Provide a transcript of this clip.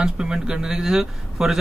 Payment करने के जैसे फॉर।